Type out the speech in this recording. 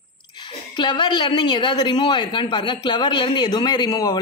Clever learning ஏதாவது remove ஆயிருக்கான்னு பாருங்கள். கிளவர்லேருந்து எதுவுமே ரிமூவ் ஆகல.